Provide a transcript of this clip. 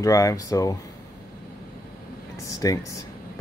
Drive, so it stinks.